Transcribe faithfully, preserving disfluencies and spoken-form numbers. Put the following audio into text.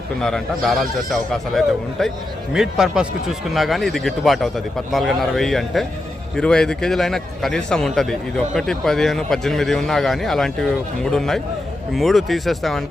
చెప్తున్నారంట. బేరాలు చేసే అవకాశాలు అయితే ఉంటాయి. మీట్ పర్పస్కు చూసుకున్నా కానీ ఇది గిట్టుబాటు అవుతుంది. పద్నాలుగున్నర వెయ్యి అంటే ఇరవై ఐదు కేజీలైనా కనీసం ఉంటుంది. ఇది ఒక్కటి పదిహేను పద్దెనిమిది ఉన్నా కానీ అలాంటివి మూడు ఉన్నాయి. ఈ మూడు తీసేస్తామంటే.